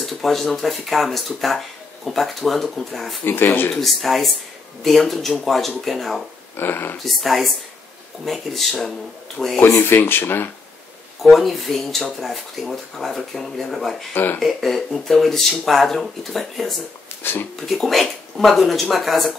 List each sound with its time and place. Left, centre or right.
0.0 s speech: centre
6.5 s speech: left
7.0 s speech: centre
9.8 s speech: left
11.2 s speech: centre
14.1 s speech: left
14.4 s speech: centre
17.2 s speech: left
17.6 s speech: centre